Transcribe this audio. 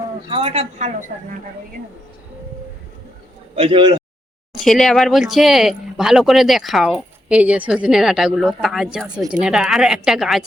হাওয়াটা ভালো সজনাটার, ওই জন্য। ছেলে আবার বলছে ভালো করে দেখাও, এই যে সজনে ডাঁটাগুলো তাজা সজনে ডাঁটা। আর একটা গাছ।